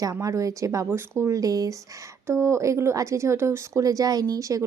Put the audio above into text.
জামা রয়েছে, বাবুর স্কুল ড্রেস। তো এগুলো আজকে যেহেতু স্কুলে যায়নি, সেগুলো।